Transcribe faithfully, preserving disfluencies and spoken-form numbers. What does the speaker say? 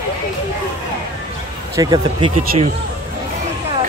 Check out the Pikachu.